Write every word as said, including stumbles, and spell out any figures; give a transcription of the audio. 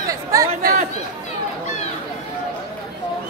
Fist, back fist.